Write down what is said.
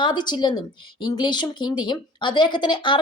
സാധിച്ചില്ലെന്നും ഇംഗ്ലീഷും ഹിന്ദിയും അദ്ദേഹത്തിന്.